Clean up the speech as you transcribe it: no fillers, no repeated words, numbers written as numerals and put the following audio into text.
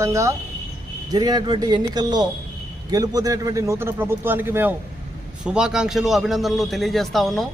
జరిగినటువంటి ఎన్నికల్లో గెలుపొందినటువంటి నూతన ప్రభుత్వానికి మేము శుభాకాంక్షలు, అభినందనలు తెలియజేస్తా ఉన్నాం.